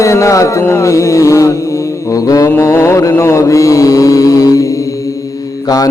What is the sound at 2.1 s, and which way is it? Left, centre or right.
Mantra, left.